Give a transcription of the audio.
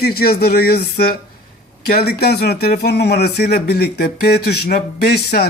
Cihazları yazısı geldikten sonra telefon numarasıyla birlikte P tuşuna 5 saniye.